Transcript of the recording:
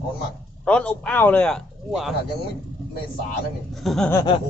ร้อนมาก ร้อนอบอ้าวเลยอ่ะ ว้า ขนาดยังไม่เมษานะนี่โอ้โห